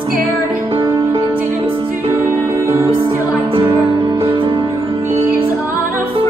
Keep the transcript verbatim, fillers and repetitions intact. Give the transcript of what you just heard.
Scared, it didn't do, still I dare. The new me is unafraid.